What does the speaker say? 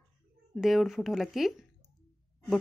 దేవుడి ఫోటోలకి.